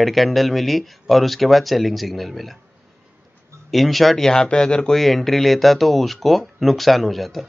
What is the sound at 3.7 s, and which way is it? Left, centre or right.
Speech, centre.